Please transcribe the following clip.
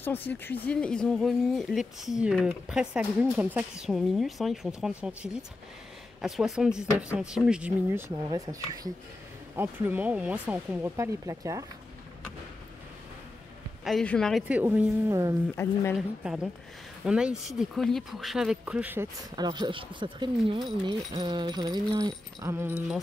Ustensiles cuisine, ils ont remis les petits presse-agrumes comme ça qui sont minus, hein, ils font 30 centilitres à 79 centimes. Je dis minus, mais en vrai ça suffit amplement, au moins ça encombre pas les placards. Allez, je vais m'arrêter au rayon animalerie, pardon. On a ici des colliers pour chats avec clochette. Alors je trouve ça très mignon, mais j'en avais mis un à mon